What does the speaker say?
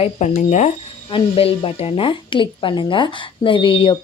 பண்ணுங்கள் and bell பட்டனை click பண்ணுங்கள். இந்த வீடியோ.